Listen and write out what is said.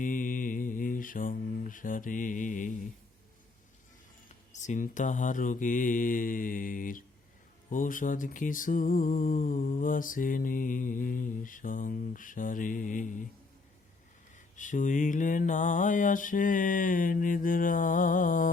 সংসারে? চিন্তাহার রোগের ঔষধ কিছু আসেনি সংসারে? শুইলে নাই আসে নিদ্রা।